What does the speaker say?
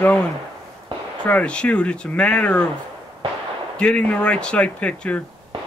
Go and try to shoot. It's a matter of getting the right sight picture.